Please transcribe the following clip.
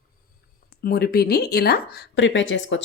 మురిపిని ఇలా ప్రిపేర్ చేసుకోవచ్చు.